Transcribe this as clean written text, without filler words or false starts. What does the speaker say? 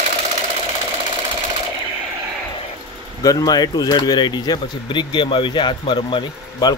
ગનમાં A to Z variety છે. પછી brick game આવી છે હાથમાં રમવાની, બાળકો.